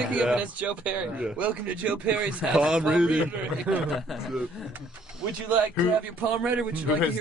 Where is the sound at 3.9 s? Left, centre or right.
Centre.